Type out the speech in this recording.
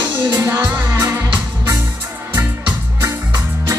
The night.